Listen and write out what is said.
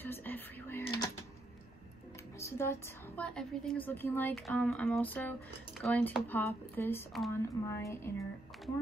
It goes everywhere. So that's what everything is looking like. I'm also going to pop this on my inner corner.